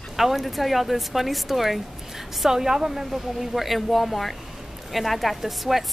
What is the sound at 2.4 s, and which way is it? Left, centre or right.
A woman's voice, centre.